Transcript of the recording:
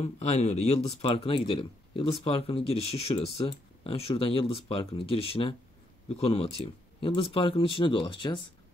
Aynen öyle. Yıldız Parkı'na gidelim. Yıldız Parkı'nın girişi şurası. Ben şuradan Yıldız Parkı'nın girişine bir konum atayım. Yıldız Parkı'nın içine dolaşacağız.